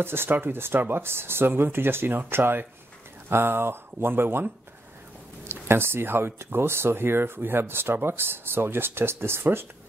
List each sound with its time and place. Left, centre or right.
0.0 s speech: right